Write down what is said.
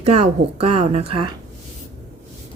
969 นะคะ